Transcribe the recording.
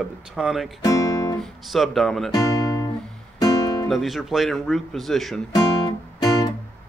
The tonic, subdominant. Now these are played in root position.